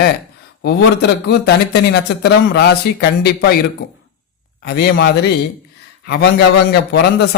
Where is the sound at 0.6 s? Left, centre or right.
Left.